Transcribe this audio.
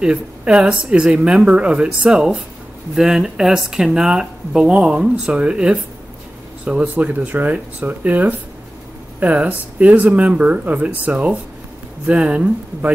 If S is a member of itself, then S cannot belong. So let's look at this, right? So if S is a member of itself, then by